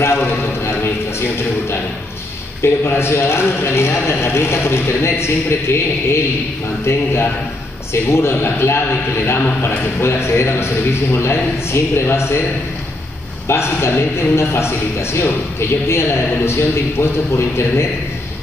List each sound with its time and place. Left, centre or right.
0.0 s a sound: left
2.6 s a man's voice: left
13.5 s a man's voice: left